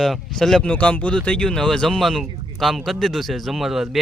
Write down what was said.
સલેપનું કામ પૂરું થઈ ગયું ને હવે જમવાનું કામ કરી દીધું છે. જમણવાર.